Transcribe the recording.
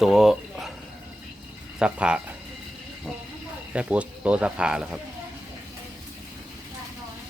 โต๊ะ ซักผ้า แค่โพสโต๊ะซักผ้าแล้วครับ